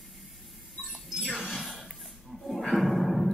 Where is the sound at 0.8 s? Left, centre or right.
Centre.